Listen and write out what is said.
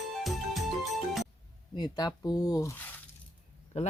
นี่ตาปูกำลั